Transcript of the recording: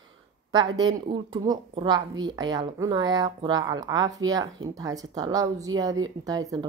Bacdeen uultumo quraacdii ayaa la cunayaa. Quraaca alcaafiya. Inta haysata Allah u ziyaadiyo, inta haysan.